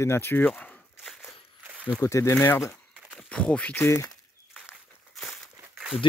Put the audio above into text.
Nature, le côté des merdes, profitez.